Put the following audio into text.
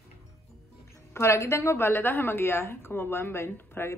Por aquí tengo paletas de maquillaje, como pueden ver. Por aquí.